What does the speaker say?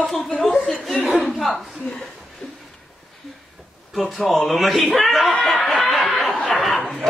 Som för oss ser ut som kaos. På tal om att hitta!